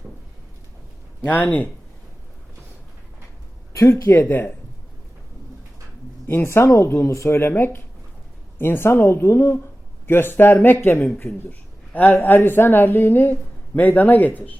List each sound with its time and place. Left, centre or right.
1.2 s a woman's voice: left
3.7 s speech: left
6.2 s a woman's voice: left